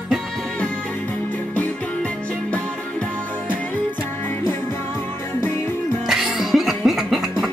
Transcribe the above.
You can bet your bottom dollar in time you're gonna be mine.